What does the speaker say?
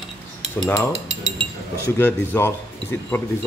So now the sugar dissolves. Is it probably dissolved?